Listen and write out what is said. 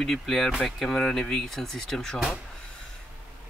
Player, back camera, navigation system সহ।